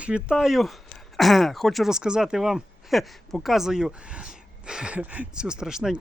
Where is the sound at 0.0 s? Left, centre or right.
Centre.